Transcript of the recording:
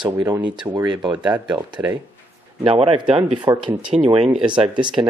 So we don't need to worry about that belt today. Now what I've done before continuing is I've disconnected